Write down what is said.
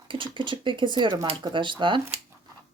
Küçük küçük de kesiyorum arkadaşlar.